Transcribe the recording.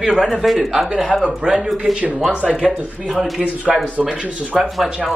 Be renovated. I'm gonna have a brand new kitchen once I get to 300K subscribers, so make sure to subscribe to my channel.